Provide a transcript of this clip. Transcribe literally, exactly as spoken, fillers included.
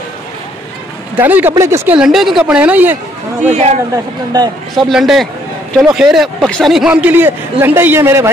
दानिश कपड़े किसके, लंडे के कपड़े हैं ना ये? हाँ, लंडा, सब लंडा है, सब लंडे। चलो खैर है, पाकिस्तानी अवाम के लिए लंडा ही है मेरे भाई।